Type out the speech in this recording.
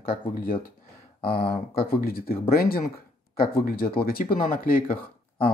Как выглядит их брендинг, как выглядят логотипы на наклейках.